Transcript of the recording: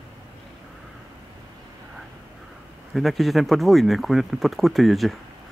Jednak jedzie ten podwójny, kurde, ten podkuty jedzie.